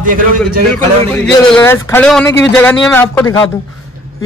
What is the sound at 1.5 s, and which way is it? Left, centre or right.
Speech, centre.